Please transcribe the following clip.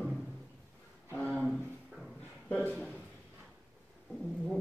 But